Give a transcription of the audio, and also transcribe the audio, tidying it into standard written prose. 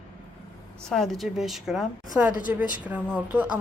Sadece 5 gram. Sadece 5 gram oldu. Ama